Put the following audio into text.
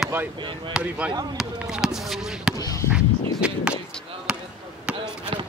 Bite. Pretty bite.